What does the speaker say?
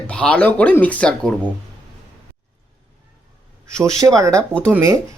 ভালো করে মিক্সচার করব। সর্ষে বাটাটা প্রথমে